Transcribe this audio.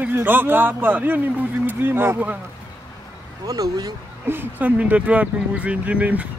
Toka hapa. Hiyo ni mbuzi mzima bwana. Ona huyu. Sasa mimi nitatoa wapi mbuzi ingine?